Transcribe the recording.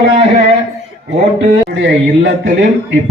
ஓட்டு இல்லத்திலும்.